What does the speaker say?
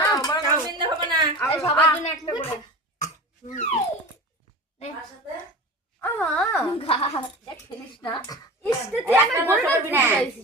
Chowmein হবে না। সবার জন্য একটা করে। দেখ ফেলিস না। ইস, তুই আমার গরুটা।